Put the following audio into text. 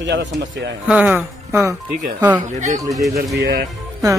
ज्यादा समस्या है। हाँ हाँ हाँ ठीक है। हाँ। ये देख लीजिए, इधर भी है। हाँ।